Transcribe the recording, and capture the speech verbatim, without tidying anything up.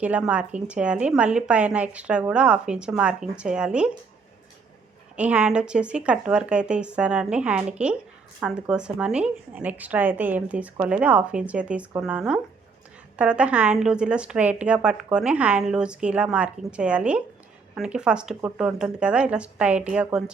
ఇలా మార్కింగ్ చేయాలి. మళ్ళీ పైన ఎక్స్ట్రా కూడా half inch marking చేయాలి. ఈ హ్యాండ్ వచ్చేసి కట్ వర్క్ అయితే ఇస్తానండి హ్యాండ్కి, అందుకోసమని ఎక్స్ట్రా అయితే ఏం తీసుకోలేదు, హాఫ్ ఇంచే తీసుకున్నాను. తర్వాత హ్యాండ్ లూజ్ ఇలా స్ట్రైట్గా పట్టుకొని హ్యాండ్ లూజ్కి ఇలా మార్కింగ్ చేయాలి. మనకి ఫస్ట్ కుట్టు ఉంటుంది కదా, ఇలా స్ట్రైట్గా కొంచెం.